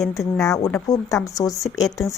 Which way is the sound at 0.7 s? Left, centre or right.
Centre.